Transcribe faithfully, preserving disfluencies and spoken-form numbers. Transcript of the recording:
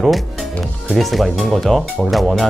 예, 그릴 수가 있는 거죠. 거기다 원하는.